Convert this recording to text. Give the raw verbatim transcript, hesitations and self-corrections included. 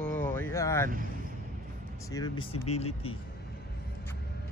Oh, ayan. Zero visibility.